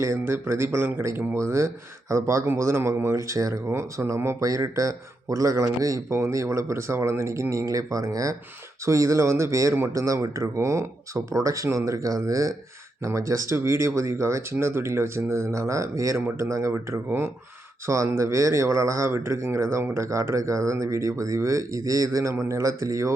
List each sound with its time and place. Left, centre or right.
0.0 s speech: right
3.7 s speech: right
17.1 s speech: right
17.8 s speech: right